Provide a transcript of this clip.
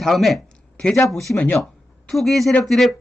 다음에 계좌 보시면요. 투기 세력들의